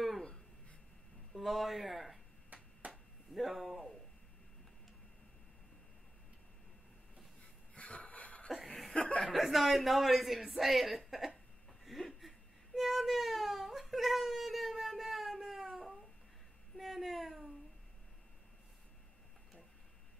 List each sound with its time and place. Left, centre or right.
1.3 s speech: centre
2.8 s chop: right
3.3 s a sound: centre
7.7 s wheeze: left
8.6 s chuckle: centre
9.3 s a man's voice: centre
11.8 s whimper: centre
16.7 s a sound: centre